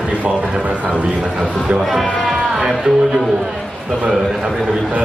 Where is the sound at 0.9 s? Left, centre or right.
Right.